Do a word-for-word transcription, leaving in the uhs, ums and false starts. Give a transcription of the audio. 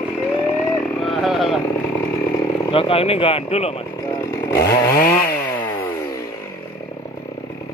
Lah, ini gandul loh, Mas.